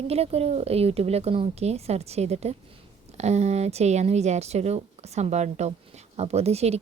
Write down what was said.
എന്തെങ്കിലുമൊക്കെ ഒരു യൂട്യൂബിലൊക്കെ നോക്കി സെർച്ച് ചെയ്തിട്ട് ചെയ്യാമെന്ന് വിചാരിച്ചൊരു സംഭവമാണ് കേട്ടോ. അപ്പോൾ ഇത് ശരിക്കും.